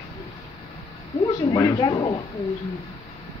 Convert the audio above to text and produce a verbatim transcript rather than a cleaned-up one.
Ужин или готов к ужину?